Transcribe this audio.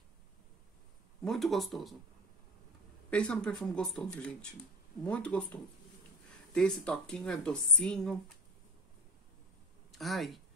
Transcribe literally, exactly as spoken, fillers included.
Muito gostoso. Pensa no perfume gostoso, gente. Muito gostoso. Tem esse toquinho, é docinho. Ai.